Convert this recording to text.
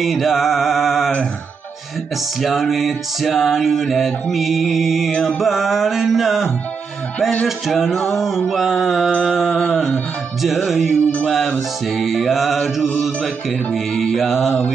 Die. Slowly turn you let me burning up, but just no one. Do you ever say I just like it we are?